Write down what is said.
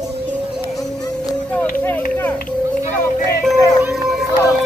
Go Taker! Go Taker!